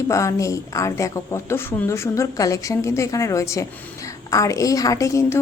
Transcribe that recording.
নেই। আর দেখো কত সুন্দর সুন্দর কালেকশন কিন্তু এখানে রয়েছে। আর এই হাটে কিন্তু।